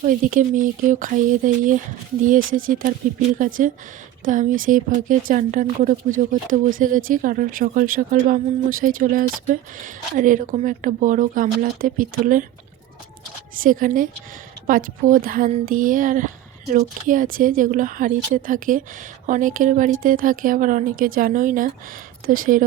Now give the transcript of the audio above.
ওইদিকে মেয়েকেও খাইয়ে দাইয়ে দিয়ে এসেছি তার পিপির কাছে। তো আমি সেই ফাঁকে চান টান করে পুজো করতে বসে গেছি, কারণ সকাল সকাল বামুন মশাই চলে আসবে। আর এরকম একটা বড় গামলাতে পিতলের, সেখানে পাঁচ পোয়া ধান দিয়ে আর লক্ষ্মী আছে যেগুলো হাঁড়িতে থাকে, অনেকের বাড়িতে থাকে আবার অনেকে জানোই না। তো সেই।